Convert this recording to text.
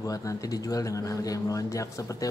Buat nanti dijual dengan harga yang melonjak seperti.